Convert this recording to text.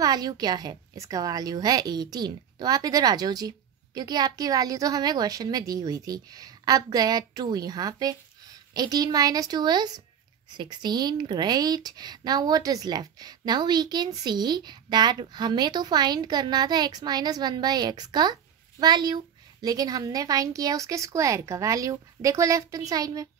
Value क्या है? इसका वैल्यू है 18। तो आप इधर आ जाओ जी, क्योंकि आपकी वैल्यू तो हमें क्वेश्चन में दी हुई थी। अब गया 2 यहाँ पे, 18 minus 2 is 16. Great. Now what is left? Now we can see that हमें तो फाइंड करना था x minus 1 by x का वैल्यू, लेकिन हमने फाइंड किया उसके स्क्वायर का वैल्यू। देखो left hand side में।